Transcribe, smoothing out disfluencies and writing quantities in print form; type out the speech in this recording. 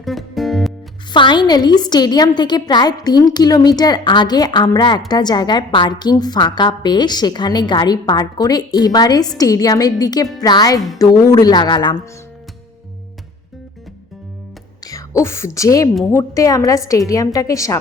Finally stadium থেকে প্রায় 3 kilometre আগে আমরা একটা জায়গায় পার্কিং ফাঁকা পেয়ে সেখানে গাড়ি পার্ক করে এবারে স্টেডিয়ামের দিকে প্রায় দৌড় লাগালাম। উফ, যে মুহূর্তে আমরা স্টেডিয়ামটাকে